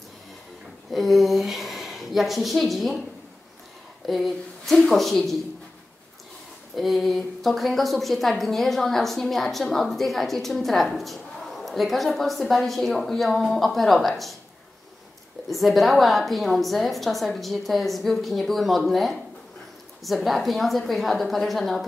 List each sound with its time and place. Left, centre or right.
0.9 s a woman's voice: centre
4.0 s a woman's voice: centre
6.7 s a woman's voice: centre
15.5 s a woman's voice: centre